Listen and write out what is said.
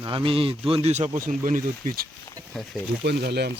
आम्ही 2 दिवसापासून बनित होत पिच. धुपन झालंय आमचं.